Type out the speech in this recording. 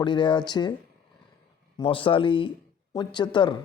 પડી રહ્યા છે. મોસાલી ઉચ્ચતર.